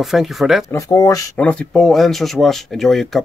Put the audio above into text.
Thank you for that. And of course, one of the poll answers was enjoy a cup